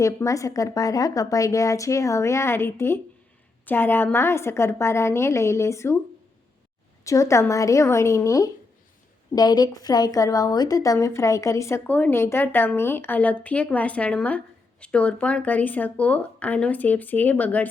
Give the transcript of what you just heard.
શેપમાં શક્કરપારા કપાઈ ગયા છે. હવે આ રીતે ચારામાં શક્કરપારાને લઈ લેશું. જો તમારે વણીને ડાયરેક્ટ ફ્રાય કરવા હોય તો તમે ફ્રાય કરી શકો, નહીંતર તમે અલગથી એક વાસણમાં સ્ટોર પણ કરી શકો. આનો શેપ છે એ બગડશે.